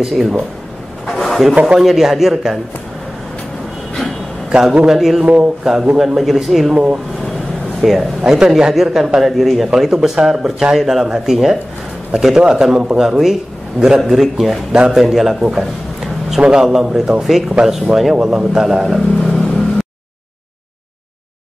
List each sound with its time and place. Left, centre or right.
0.0 s speech: centre
1.0 s a sound: centre
1.5 s speech: right
1.8 s speech: centre
4.5 s a man's voice: centre
5.2 s speech: right
5.6 s speech: centre
6.7 s speech: right
7.8 s speech: centre
9.7 s speech: centre
10.2 s speech: centre
16.3 s speech: centre
16.6 s speech: centre